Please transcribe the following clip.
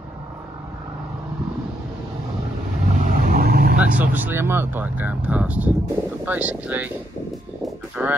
That's obviously a motorbike going past, but basically a